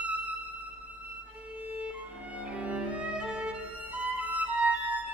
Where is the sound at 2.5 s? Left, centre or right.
Right.